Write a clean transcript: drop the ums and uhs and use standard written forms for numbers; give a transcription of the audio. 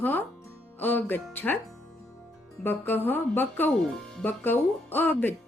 अगच्छत्, बकः बकौ, बकौ अगच्छत्।